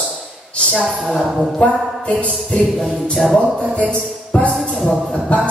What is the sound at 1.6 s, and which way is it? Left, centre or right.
Music, left.